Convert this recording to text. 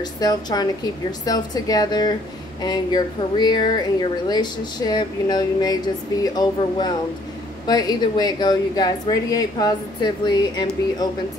Yourself, trying to keep yourself together and your career and your relationship. You know, you may just be overwhelmed. But either way it go, you guys, radiate positively and be open to